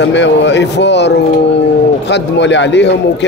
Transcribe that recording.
Effort وقدموا اللي عليهم.